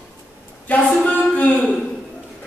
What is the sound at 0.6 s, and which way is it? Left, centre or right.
Speech, left.